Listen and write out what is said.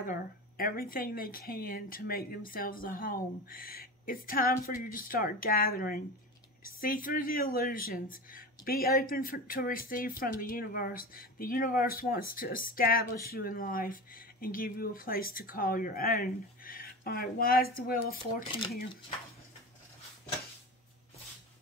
Everything they can to make themselves a home. It's time for you to start gathering. See through the illusions. Be open to receive from the universe. The universe wants to establish you in life and give you a place to call your own. All right, why is the Wheel of Fortune here?